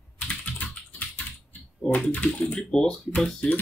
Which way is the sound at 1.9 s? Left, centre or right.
Left.